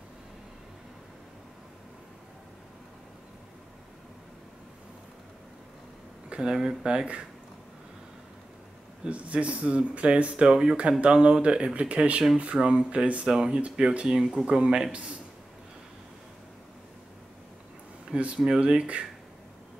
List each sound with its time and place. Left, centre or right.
6.3 s speech: centre
9.1 s speech: right
18.1 s speech: centre